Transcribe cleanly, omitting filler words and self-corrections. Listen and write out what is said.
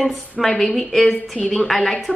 Since my baby is teething, I like to